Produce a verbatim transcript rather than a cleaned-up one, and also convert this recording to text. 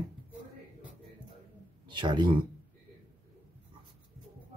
車輪。